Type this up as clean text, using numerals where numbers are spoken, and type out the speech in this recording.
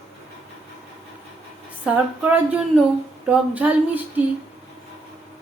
Serve করার জন্য টক ঝাল মিষ্টি।